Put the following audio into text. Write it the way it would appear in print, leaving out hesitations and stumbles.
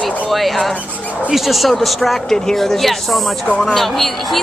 Sweet boy. He's just so distracted here. There's just so much going on. No, he's